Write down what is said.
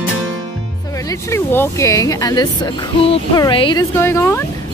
So we're literally walking and this cool parade is going on.